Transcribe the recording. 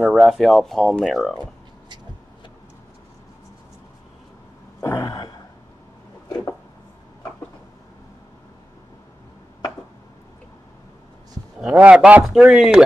Rafael Palmeiro. All right, box 3.